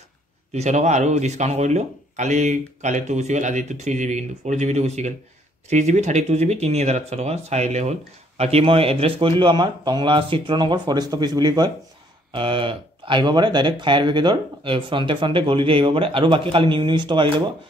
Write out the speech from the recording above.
200 টকা আৰু ডিছকাউণ্ট কৰিলোঁ। কালিটো গুচি গ'ল, আজিতো 3 GB, কিন্তু 4 জিবিটো গুচি গ'ল। 3 GB 32 GB 3800 টকা, চাই আহিলে হ'ল। বাকী মই এড্ৰেছ কৰি দিলোঁ, আমাৰ টংলা চিত্ৰনগৰ ফৰেষ্ট অফিচ বুলি কয়। আহিব পাৰে ডাইৰেক্ট ফায়াৰ ব্ৰিগেডৰ ফ্ৰণ্টে ফ্ৰণ্টে গলি দি আহিব পাৰে। আৰু বাকী কালি new new stock আহি যাব।